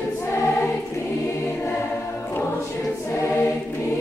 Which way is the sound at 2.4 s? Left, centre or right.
Left.